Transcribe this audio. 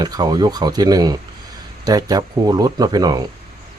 เขายกเขาที่หนึ่ง แต่จับคู่หลุดเนาะพี่น้อง